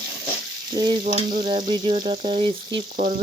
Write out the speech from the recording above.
Please বন্ধুরা, ভিডিওটাকে skip করবে।